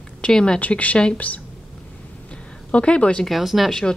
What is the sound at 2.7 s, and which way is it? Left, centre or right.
Speech, left.